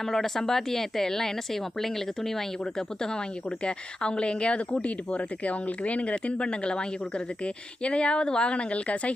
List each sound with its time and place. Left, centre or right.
0.0 s a woman's voice: centre; by 9.1 s left